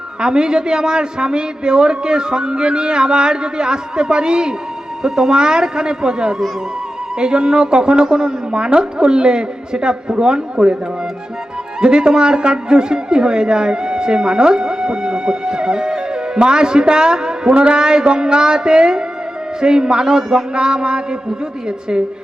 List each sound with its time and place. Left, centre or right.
0.2 s a woman's voice: right
5.0 s a woman's voice: centre
11.8 s a woman's voice: right
20.1 s speech: centre
20.5 s a woman's voice: right